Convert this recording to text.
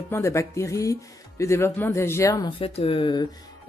Des bactéries, le développement des germes en fait.